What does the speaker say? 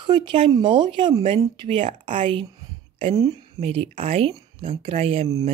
Goed, jy maal jou min 2y in met die y, dan kry jy min.